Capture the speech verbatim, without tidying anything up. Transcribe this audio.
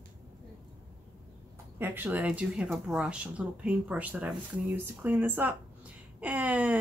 Actually, I do have a brush, a little paintbrush that I was gonna use to clean this up. And